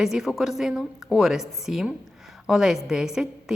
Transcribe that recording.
Разів у корзину, Орест 7, Олесь 10.